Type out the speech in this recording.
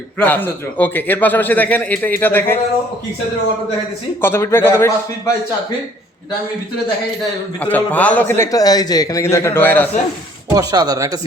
Flat সৌন্দর্য। ওকে, এর পাশাপাশি দেখেন এটা এটা দেখেন। কিং সাইজের ওয়ার্ডরোব দেখাইতেছি। কত ফিট বাই কত fit? 5 feet by 4 fit. এটা আমি ভিতরে দেখাই, এটা ভিতরে ভালো কিন্তু একটা, এই যে এখানে কিন্তু একটা ডয়ার আছে, অসাধারণ একটা।